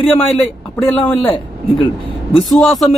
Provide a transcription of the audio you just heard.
பிரியமா இல்லை, அப்படியெல்லாம் இல்லை. நீங்கள் விசுவாசம்.